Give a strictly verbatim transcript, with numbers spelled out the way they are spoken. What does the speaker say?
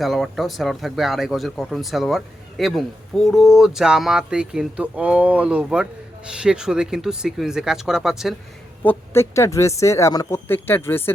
সালোয়ারটাও সালোয়ার থাকবে আড়াই গজের কটন সালোয়ার এবং পুরো জামাতে কিন্তু all over shade সুদে কিন্তু সিকুয়েন্সে কাজ করা পাচ্ছেন। প্রত্যেকটা ড্রেসের মানে প্রত্যেকটা ড্রেসের।